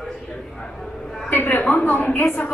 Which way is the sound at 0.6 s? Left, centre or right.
Centre.